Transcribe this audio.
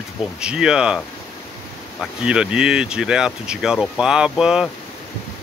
Muito bom dia, aqui Irani, direto de Garopaba.